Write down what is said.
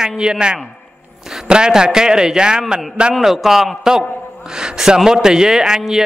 អញ្ញាណំ ប្រែថាកិរិយាមិនដឹងនៅកងទុក្ខ សមុទយេអញ្ញា។